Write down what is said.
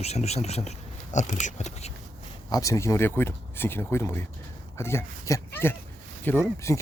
Dur sen dur sen dur sen dur. Al peluşum hadi bakayım. Abi seninkini oraya koydum. Sizinkini koydum oraya. Hadi gel gel gel. Gel oğlum. Sizinki.